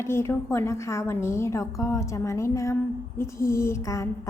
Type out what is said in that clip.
สดีทุกคนนะคะ วันนี้เราก็จะมาแนะนำวิธีการ